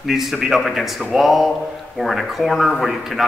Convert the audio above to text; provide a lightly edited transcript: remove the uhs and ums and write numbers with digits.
Needs to be up against the wall or in a corner where you cannot